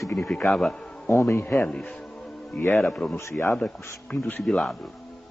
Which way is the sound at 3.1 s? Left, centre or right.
Left.